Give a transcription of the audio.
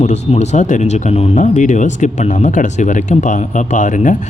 முழுசாக தெரிஞ்சுக்கணுன்னா வீடியோவை ஸ்கிப் பண்ணாமல் கடைசி வரைக்கும் பாருங்கள்.